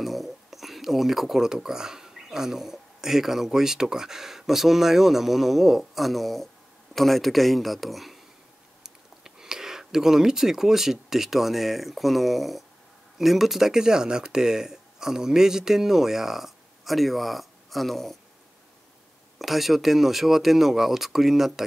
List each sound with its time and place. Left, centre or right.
0.0 s speech: centre
19.3 s speech: centre